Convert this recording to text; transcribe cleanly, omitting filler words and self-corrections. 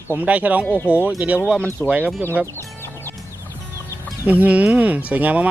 ผมได้แค่ร้องโอ้โหอย่างเดียวเพราะว่ามันสวยครับผู้ชมครับ อือหือสวยงามมากๆ